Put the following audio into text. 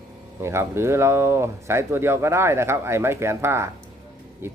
นี่ครับ หรือเราใช้ตัวเดียวก็ได้นะครับ ไอ้ไม้แขวนผ้า อีก